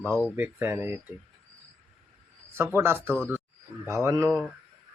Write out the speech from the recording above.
भाऊ big fan आहे ते सपोर्ट असतो भावांनो.